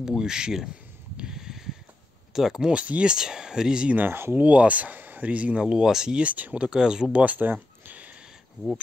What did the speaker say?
Любую щель. Так, мост есть, резина ЛуАЗ есть, вот такая зубастая. В